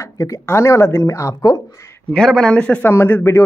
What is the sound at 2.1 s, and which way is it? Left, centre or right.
Speech, centre.